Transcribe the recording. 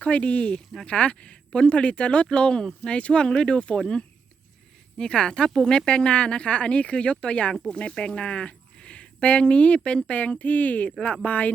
ค่อยดีนะคะ ผลผลิตจะลดลงในช่วงฤดูฝน นี่ค่ะ ถ้าปลูกในแปลงนานะคะ อันนี้คือยกตัวอย่างปลูกในแปลงนา แปลงนี้เป็นแปลงที่ระบาย